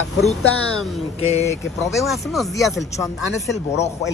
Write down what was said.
La fruta que probé hace unos días, el chuan, ah, no, es el borojo.